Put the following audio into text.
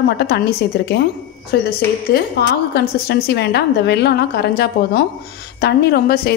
மட்டும் தண்ணி சேர்த்துருக்கேன். ஸோ இதை சேர்த்து பாகு கன்சிஸ்டன்சி வேண்டாம், இந்த வெல்லம்லாம் கரைஞ்சா போதும். தண்ணி ரொம்ப.